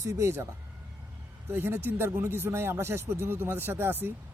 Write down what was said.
পেয়ে যাবা। তো এখানে চিন্তার কোনো কিছু নাই, আমরা শেষ পর্যন্ত তোমাদের সাথে আছি।